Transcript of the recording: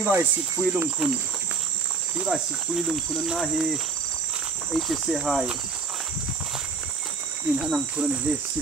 Hi vai Sikpui lungphun. Hi vai Sikpui lungphun a na hi HSA hai in an hang phun a ni hi.